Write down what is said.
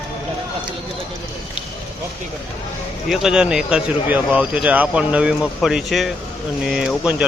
1081 રૂપિયા ભાવ છે. આ પણ નવી મગફળી છે અને 39.